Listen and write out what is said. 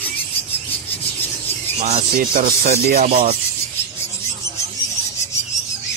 Masih tersedia, bos.